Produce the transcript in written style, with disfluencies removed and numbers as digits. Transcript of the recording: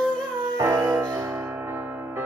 Alive.